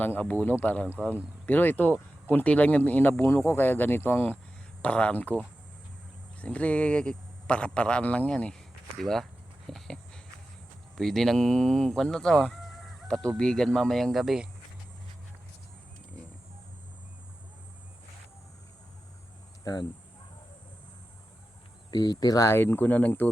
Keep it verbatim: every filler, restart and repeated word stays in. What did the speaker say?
Ng abono parang pero ito, kunti lang yung inabuno ko kaya ganito ang paraan ko. Siyempre para-paraan lang yan eh, di ba? Pwede nang ano to, patubigan mamayang gabi. Yan. Titirahin ko na ng tubig.